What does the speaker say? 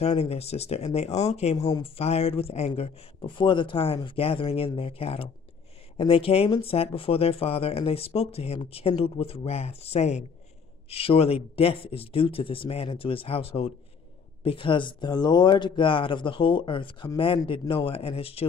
Concerning their sister, and they all came home fired with anger before the time of gathering in their cattle. And they came and sat before their father, and they spoke to him kindled with wrath, saying, Surely death is due to this man and to his household, because the Lord God of the whole earth commanded Noah and his children.